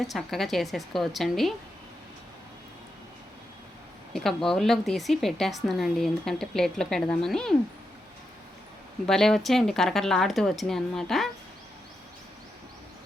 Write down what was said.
చక్కగా చేసేసుకోవచ్చండి. ఇక బౌల్లోకి తీసి పెట్టేస్తున్నానండి, ఎందుకంటే ప్లేట్లో పెడదామని. భలే వచ్చాయండి, కరకరలాడుతూ వచ్చినాయి అన్నమాట.